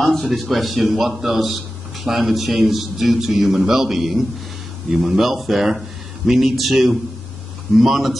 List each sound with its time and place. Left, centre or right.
0.0 s a man's voice: centre